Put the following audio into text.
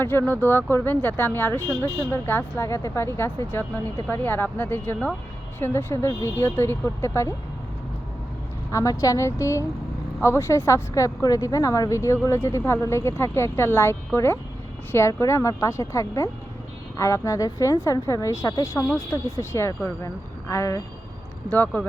জন্য দোয়া করবেন যাতে আমি আরও সুন্দর সুন্দর গাছ লাগাতে পারি, গাছের যত্ন নিতে পারি আর আপনাদের জন্য সুন্দর সুন্দর ভিডিও তৈরি করতে পারি। আমার চ্যানেলটি অবশ্যই সাবস্ক্রাইব করে দিবেন। আমার ভিডিওগুলো যদি ভালো লেগে থাকে একটা লাইক করে শেয়ার করে আমার পাশে থাকবেন, আর আপনাদের ফ্রেন্ডস অ্যান্ড ফ্যামিলির সাথে সমস্ত কিছু শেয়ার করবেন আর দোয়া করবেন।